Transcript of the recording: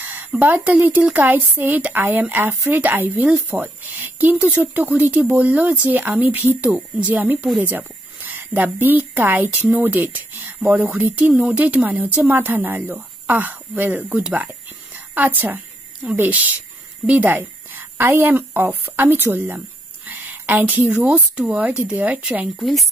But the little kite said, "I am afraid I will fall." কিন্তু ছোট্ট ঘুড়িটি বলল যে আমি ভীত যে আমি পড়ে যাব। The big kite nodded. বড় ঘুড়িটি নোডেড মানে হচ্ছে মাথা নাড়ল। "Ah well, good bye." আচ্ছা বেশ, বিদায়। "I am off." আমি চললাম। And he rose toward their tranquil.